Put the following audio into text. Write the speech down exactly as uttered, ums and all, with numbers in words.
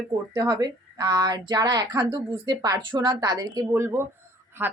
করতে হবে। আর যারা একান্ত বুঝতে পারছো না তাদেরকে বলবো হাত।